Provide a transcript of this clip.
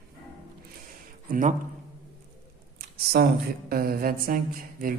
On a 125.